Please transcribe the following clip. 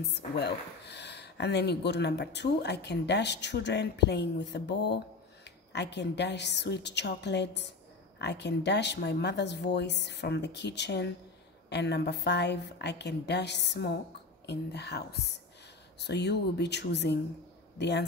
Well. And then you go to number 2, I can dash children playing with a ball. I can dash sweet chocolate. I can dash my mother's voice from the kitchen. And number 5, I can dash smoke in the house. So you will be choosing the answer.